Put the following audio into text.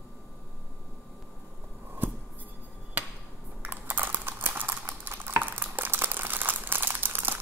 (no speech)